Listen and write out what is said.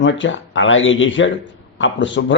అలాగే చేశాడు. అప్పుడు.